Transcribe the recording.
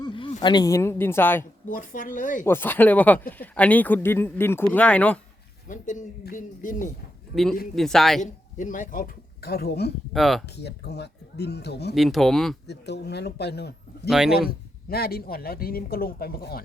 อันนี้หินดินทราย ปวดฟันเลย ปวดฟันเลยว่าอันนี้ขุดดินดินขุดง่ายเนาะ มันเป็นดินดินนี่ ดินทราย เห็นไหมเขาถม เออ เขียดเข้ามาดินถม ดินถม ติดตรงนั้นลงไปนู่น หน่อยนึง หน้าดินอ่อนแล้วทีนี้มันก็ลงไปมันก็อ่อน